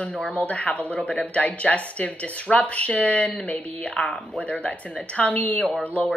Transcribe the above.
Normal to have a little bit of digestive disruption, maybe whether that's in the tummy or lower